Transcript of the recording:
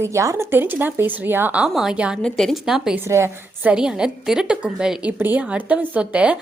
யாருன்னு தெரிஞ்சுதான் பேசுறியா? ஆமா, யாருன்னு தெரிஞ்சுதான் பேசுற. சரியான திருட்டு கும்பல். இப்படி அடுத்தவன் சொத்தை